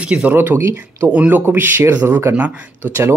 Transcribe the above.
की ज़रूरत होगी तो उन लोग को भी शेयर ज़रूर करना। तो चलो।